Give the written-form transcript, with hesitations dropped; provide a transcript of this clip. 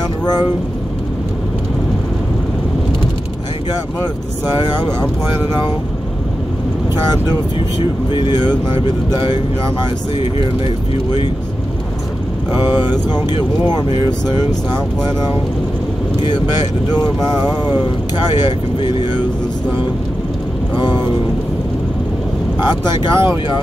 The road. I ain't got much to say. I'm planning on trying to do a few shooting videos maybe today. You know, I might see it here in the next few weeks. It's gonna get warm here soon, so I'm planning on getting back to doing my kayaking videos and stuff. I think all y'all